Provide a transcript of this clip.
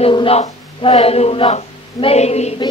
Nos, Cernunnos, may we be.